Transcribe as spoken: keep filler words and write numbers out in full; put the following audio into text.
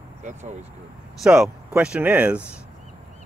That's always good. So, question is,